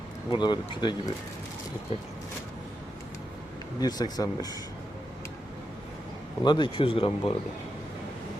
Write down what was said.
Burada böyle pide gibi ekmek. 1.85. Bunlar da 200 gram bu arada.